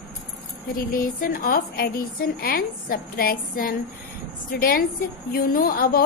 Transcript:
Relation of addition and subtraction. Students, you know about.